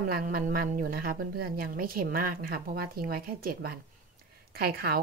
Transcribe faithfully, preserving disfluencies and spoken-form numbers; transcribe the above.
ำลังมันๆอยู่นะคะเพื่อนๆยังไม่เค็มมากนะคะเพราะว่าทิ้งไว้แค่เจ็ดวัน ไข่ขาว